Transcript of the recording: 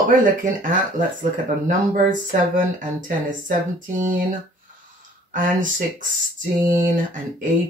What we're looking at, let's look at the numbers. 7 and 10 is 17, and 16 and 8.